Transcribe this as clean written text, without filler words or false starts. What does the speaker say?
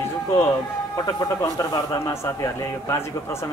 हिजोको पटक पटक अन्तर्वार्तामा साथीहरूले यो बाजीको प्रसङ्ग।